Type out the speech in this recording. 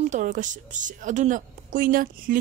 ꯇꯧꯔꯒ ꯑꯗꯨꯅ ꯀꯨꯏꯅ꯫